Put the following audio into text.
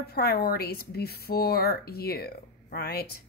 Priorities before you, right?